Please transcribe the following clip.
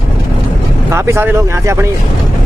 काफ़ी सारे लोग यहाँ से अपनी।